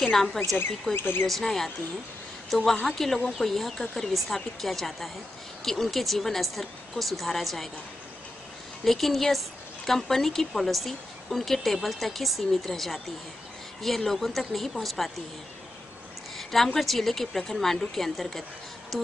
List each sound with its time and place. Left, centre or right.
0.1 s a woman's voice: centre
0.9 s speech: left
1.2 s a woman's voice: centre
8.8 s a woman's voice: centre
16.3 s a woman's voice: centre